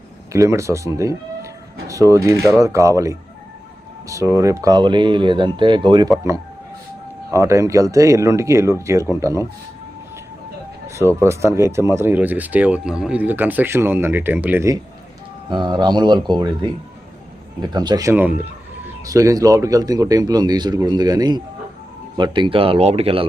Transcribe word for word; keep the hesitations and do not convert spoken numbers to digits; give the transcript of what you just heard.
Kilometres వస్తుంది. So దీని తర్వాత కావలి. సో రేపు కావలి లేదంటే గౌరీపట్నం ఆ టైంకి వెళ్తే ఎల్లుండికి ఏలూరుకి చేరుకుంటాను. సో ప్రస్తుతానికి అయితే మాత్రం ఈ రోజుకి స్టే అవుతున్నాను. ఇది ఇంకా కన్స్ట్రక్షన్లో ఉందండి టెంపుల్. ఇది ఆ, రాముల వాళ్ళ కోవిడ్. ఇది ఇంకా కన్స్ట్రక్షన్లో ఉంది. సో ఇక నుంచి లోపలికి వెళ్తే ఇంకో టెంపుల్ ఉంది, ఈశ్వరుడు కూడా ఉంది కానీ బట్ ఇంకా లోపలికి వెళ్ళాలి.